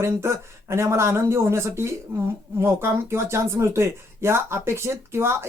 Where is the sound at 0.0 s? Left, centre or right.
Right.